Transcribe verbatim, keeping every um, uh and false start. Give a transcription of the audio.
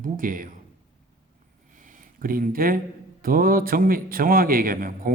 무게예요. 그런데 더 정미, 정확하게 얘기하면.